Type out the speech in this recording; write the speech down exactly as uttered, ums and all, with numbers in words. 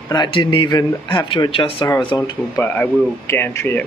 And I didn't even have to adjust the horizontal, but I will gantry it.